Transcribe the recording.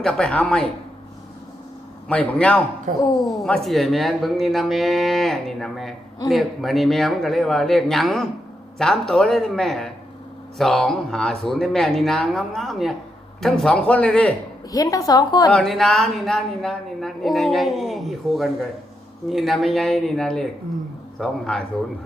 ก็ไปหาไม้ ไม้บักยาว ครับ โอ้ มาซี้ให้แม่เบิ่ง นี่นะแม่ นี่นะแม่ เลข บัดนี้แม่มันก็เลยว่าเลขหยัง สามตัวเลยนี่แม่ 250 นี่แม่ นี่นะงามๆ เนี่ย ทั้งสองคนเลยเด้ เห็นทั้งสองคน เออ นี่นะ นี่นะ นี่นะ นี่นะ นี่นะ โอ้ ไง อีคู่กันก็ นี่นะแม่ใหญ่ นี่นะเลข 250